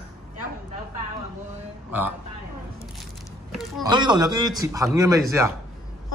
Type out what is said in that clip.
有紅豆包啊，妹。啊。呢度有啲摺痕嘅咩意思啊？